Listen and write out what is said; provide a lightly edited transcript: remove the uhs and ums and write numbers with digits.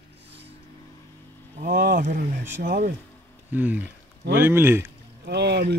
فين الشامل. ولي ملهي. من.